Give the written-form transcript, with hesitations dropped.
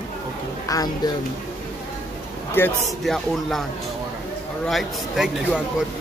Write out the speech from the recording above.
and get their own land. All right. Thank you and God.